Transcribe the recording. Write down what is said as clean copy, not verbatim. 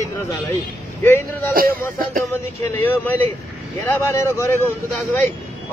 इन्द्रजाल है, यो इन्द्रजाल यो मसान सम्बन्धी खेल यो मैले घेरा बाँधेर गरेको हुन्छ दाजुभाइ।